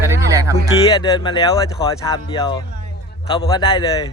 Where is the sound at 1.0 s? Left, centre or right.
Centre.